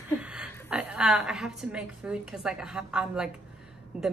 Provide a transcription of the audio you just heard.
I have to make food because like I'm like the